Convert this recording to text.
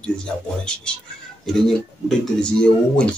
Jagorancin shi. Idan ya daddirje ya wawwanke.